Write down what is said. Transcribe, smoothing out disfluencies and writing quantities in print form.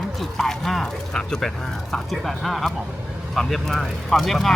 3.85 3.85 3.85 ครับผม ความเรียบง่าย ความเรียบง่าย